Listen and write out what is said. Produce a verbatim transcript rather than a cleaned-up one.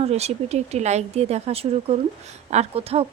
রেসিপিটি একটি লাইক দিয়ে দেখা শুরু করুন। আর কোথাও।